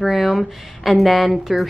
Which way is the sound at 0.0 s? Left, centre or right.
Centre.